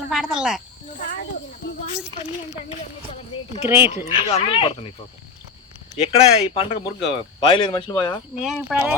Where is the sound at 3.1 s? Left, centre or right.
Left.